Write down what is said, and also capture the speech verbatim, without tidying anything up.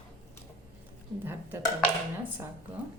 ಒಂದು ಅರ್ಧ ತೊಗೊಳ್ಳೋಣ, ಸಾಕು.